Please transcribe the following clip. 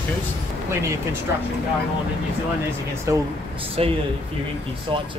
Plenty of construction going on in New Zealand, as you can still see a few empty sites.